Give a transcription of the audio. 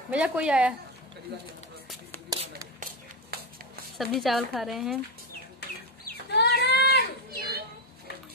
भैया कोई आया। सब्जी चावल खा रहे हैं।